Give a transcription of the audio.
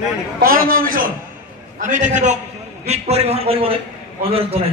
কৰ্ণ mission, আমি তেখেতক গীত পৰিৱেশন কৰিবলৈ অনুৰোধ জনাইছোঁ।